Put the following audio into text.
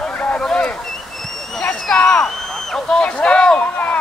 Česká! Otoč, hrajou!